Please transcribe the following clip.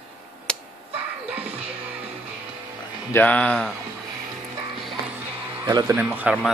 Ya lo tenemos armado.